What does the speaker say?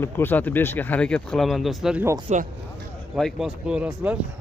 Ko'rsatib berishga harakat qilaman do'stlar. Yoqsa like bosib qo'yaverasizlar.